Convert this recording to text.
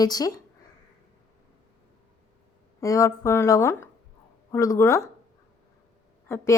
নিয়েছি। অল্প লবণ, হলুদ গুঁড়ো আর পেঁয়াজ।